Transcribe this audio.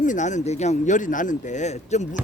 나는데 그냥 열이 나는데 좀.